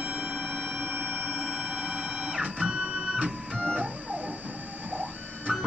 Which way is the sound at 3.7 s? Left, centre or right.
Right.